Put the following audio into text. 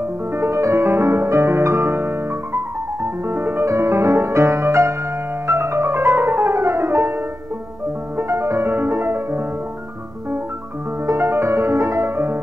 (no speech)